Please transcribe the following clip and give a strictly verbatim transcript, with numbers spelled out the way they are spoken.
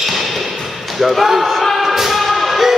Για τρεις.